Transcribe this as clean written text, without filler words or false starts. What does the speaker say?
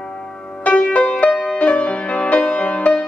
(no speech)